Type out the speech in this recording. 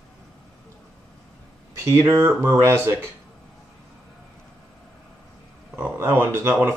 Petr Mrazek. Oh, that one does not want to